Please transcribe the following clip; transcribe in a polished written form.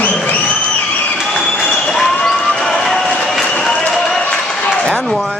And one.